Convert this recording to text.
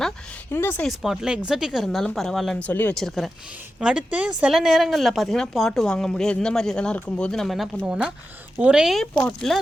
இந்த சைஸ் பாட்டில் எக்ஸட்டிக்காக இருந்தாலும் பரவாயில்லன்னு சொல்லி வச்சுருக்கிறேன். அடுத்து சில நேரங்களில் பார்த்திங்கன்னா பாட்டு வாங்க முடியாது. இந்த மாதிரி இதெல்லாம் இருக்கும்போது நம்ம என்ன பண்ணுவோம்னா, ஒரே பாட்டில்